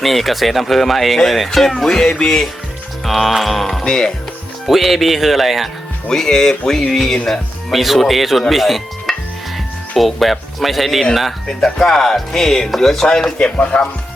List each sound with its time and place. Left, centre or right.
0.0 s speech: centre
3.8 s speech: centre
4.6 s speech: centre
6.1 s speech: centre